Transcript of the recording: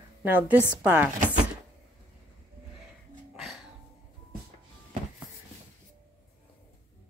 Now this box.